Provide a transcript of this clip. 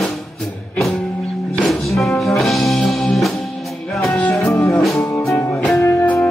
지친 표정들은 감추려고 해.